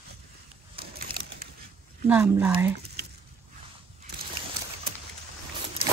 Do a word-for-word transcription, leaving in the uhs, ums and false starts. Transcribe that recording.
น้ำไหล